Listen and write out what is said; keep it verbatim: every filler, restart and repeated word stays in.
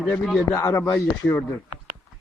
Bir yerde arabayı yıkıyordu.